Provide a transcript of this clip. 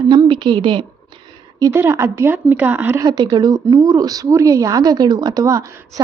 ನಂಬಿಕೆ ಇದೆ. ಇದರ ಆಧ್ಯಾತ್ಮಿಕ ಅರ್ಹತೆಗಳು 100 ಸೂರ್ಯಯಾಗಗಳು ಅಥವಾ.